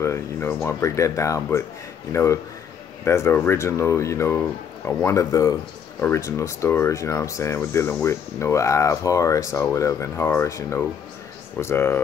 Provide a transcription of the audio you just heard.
You know, want to break that down, but, you know, that's the original, you know, one of the original stories, you know what I'm saying? We're dealing with, you know, Eye of Horus or whatever, and Horus, you know, was